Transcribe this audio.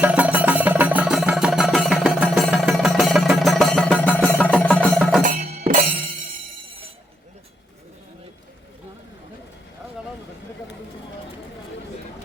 (no speech)